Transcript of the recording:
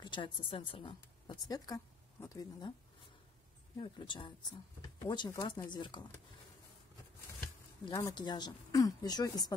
Включается сенсорная подсветка. Вот видно, да? И выключается. Очень классное зеркало для макияжа. Еще из